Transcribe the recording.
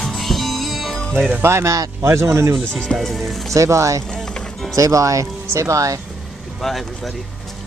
Later. Bye, Matt. I don't want anyone to see stars in here. Say bye. Say bye. Say bye. Goodbye, everybody.